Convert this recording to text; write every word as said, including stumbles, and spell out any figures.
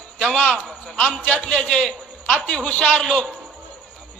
तेव्हा आमच्यातले जे अति हुशार लोक.